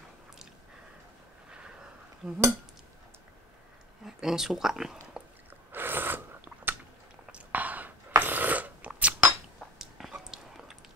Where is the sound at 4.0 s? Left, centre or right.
Centre.